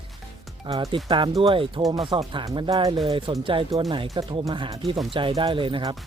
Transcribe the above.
ติดตามด้วยโทรมาสอบถามกันได้เลย สนใจตัวไหนก็โทรมาหาพี่สมใจได้เลยนะครับ